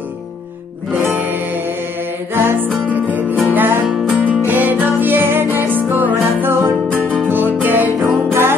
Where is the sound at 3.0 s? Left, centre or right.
Right.